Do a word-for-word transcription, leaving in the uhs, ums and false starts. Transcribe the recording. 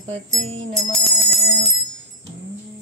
ગણપતિ નમઃ.